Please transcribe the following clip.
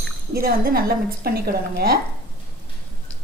இதை வந்து நல்லா மிக்ஸ் பண்ணிக்கிடணுங்க.